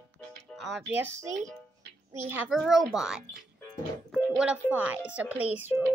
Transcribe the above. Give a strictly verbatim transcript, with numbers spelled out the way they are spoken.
Obviously, we have a robot. Who would have thought it's a police robot?